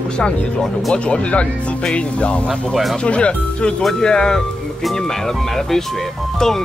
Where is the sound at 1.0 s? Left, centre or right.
Left.